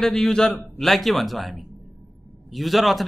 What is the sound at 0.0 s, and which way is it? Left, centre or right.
A man's voice, centre.